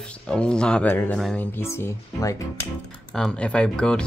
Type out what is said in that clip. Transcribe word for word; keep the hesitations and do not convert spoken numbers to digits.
A lot better than my main P C. Like, um, if I go to